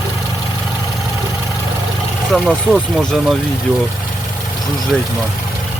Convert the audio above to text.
Це насос може на відео жужжить на.